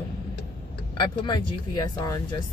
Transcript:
I put my GPS on just